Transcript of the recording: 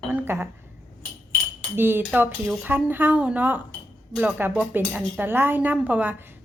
มันก็ ดีต่อผิวพรรณเฮาเนาะแล้วก็บ่เป็นอันตรายนำเพราะว่า